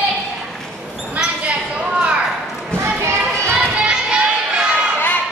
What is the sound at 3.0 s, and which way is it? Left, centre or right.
Children playing, right.